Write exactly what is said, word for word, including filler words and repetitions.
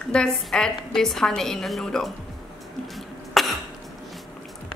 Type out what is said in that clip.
Let's add this honey in the noodle.